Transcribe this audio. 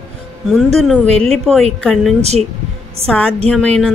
ముందు నువ్వెళ్ళిపో ఇక్కడ్నుంచి. సాధ్యమైనంత.